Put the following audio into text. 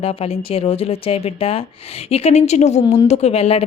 ఫలించే రోజులు వచ్చాయి బిడ్డ. ఇక నుంచి నువ్వు ముందుకు వెళ్ళడం.